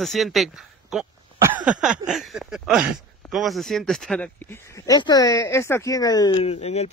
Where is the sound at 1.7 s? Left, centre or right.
Centre.